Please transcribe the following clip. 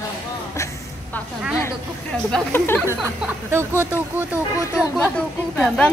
Pak Bambang tuku brambang. Tuku tuku tuku tuku tuku brambang.